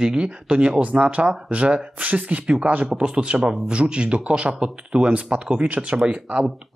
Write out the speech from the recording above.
Ligi, to nie oznacza, że wszystkich piłkarzy po prostu trzeba wrzucić do kosza pod tytułem spadkowicze, trzeba ich